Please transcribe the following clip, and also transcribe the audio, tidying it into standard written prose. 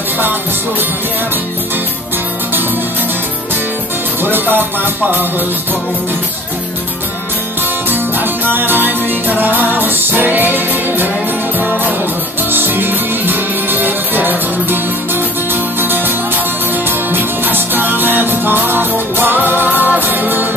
About the slow piano. What about my father's bones? Last night I dreamed that I was sailing over the Sea of Galilee. We cast our net upon the water.